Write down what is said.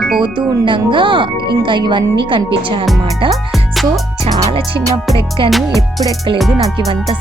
పోతూ ఉండంగా ఇంకా ఇవన్నీ కనిపించాయన్నమాట. సో చాలా చిన్నప్పుడు ఎక్కాను, ఎప్పుడు ఎక్కలేదు. నాకు ఇవంతా.